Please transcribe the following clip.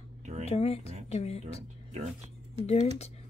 Durant. Durant. Durant. Durant. Durant. Durant.